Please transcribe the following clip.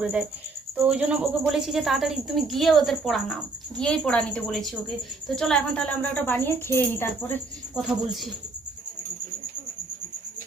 দেয়। তো ওই জন্য ওকে বলেছি যে তাড়াতাড়ি তুমি গিয়ে ওদের পড়া নাও, গিয়েই পড়া নিতে বলেছি ওকে। তো চলো এখন তাহলে আমরা ওটা বানিয়ে খেয়ে নিই, তারপরে কথা বলছি।